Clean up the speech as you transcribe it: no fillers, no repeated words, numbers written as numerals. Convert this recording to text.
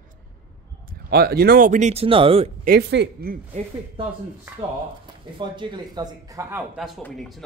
You know what we need to know? If it doesn't start, if I jiggle it, does it cut out? That's what we need to know.